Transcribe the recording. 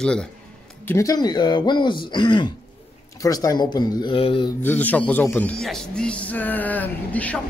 Izgleda. Can you tell me when was first time opened, the shop was opened? Yes, this shop.